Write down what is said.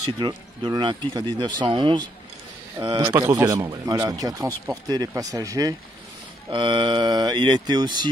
De l'Olympique en 1911. Bouge pas trop violemment, voilà, qui a transporté les passagers. Il a été aussi